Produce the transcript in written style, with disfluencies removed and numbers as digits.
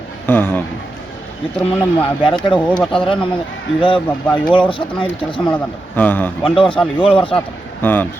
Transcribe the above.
ಹಾಂ ಹಾಂ ಇದ್ರ ಮುನ್ನ ಬೇರೆ ಕಡೆ ಹೋಗ್ಬೇಕಾದ್ರೆ ನಮಗೆ ಈಗ 7 ವರ್ಷ ಆತು ನಾ ಇಲ್ಲಿ ಕೆಲಸ ಮಾಡೋದನ್ರಿ. ಹಾಂ ಹಾಂ ಒಂದು ವರ್ಷ ಅಲ್ಲ, 7 ವರ್ಷ ಆತು. ಹಾಂ.